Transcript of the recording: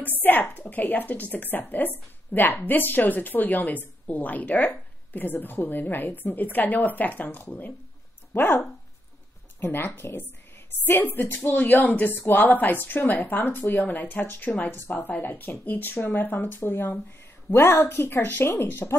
Accept, okay, you have to just accept this, that this shows that Tevul Yom is lighter because of the chulin, right? It's got no effect on chulin. Well, in that case, since the Tevul Yom disqualifies Truma, if I'm a Tevul Yom and I touch Truma, I disqualify it. I can't eat Truma if I'm a Tevul Yom. Well, ki karsheni,